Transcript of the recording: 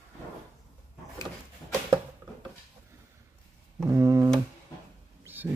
See.